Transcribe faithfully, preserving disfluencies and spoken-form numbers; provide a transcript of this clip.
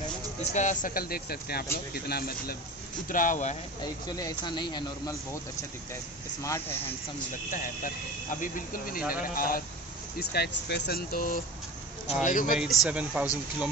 इसका शक्ल देख सकते हैं आप लोग कितना मतलब उतरा हुआ है। एक्चुअली ऐसा नहीं है, नॉर्मल बहुत अच्छा दिखता है, स्मार्ट है, हैंडसम लगता है, पर अभी बिल्कुल भी नहीं लग रहा। और इसका एक्सप्रेशन तो I made seven thousand kilometers.